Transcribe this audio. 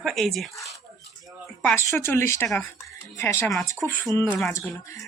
এই যে 540 টাকা ফ্যাসা মাছ, খুব সুন্দর মাছগুলো।